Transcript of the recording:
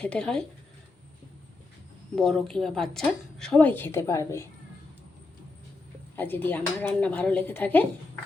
খেতে হয়, বড় কিংবা বাচ্চা সবাই খেতে পারবে। আর যদি আমার রান্না ভালো লেগে থাকে।